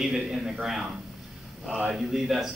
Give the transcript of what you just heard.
Leave it in the ground. You leave that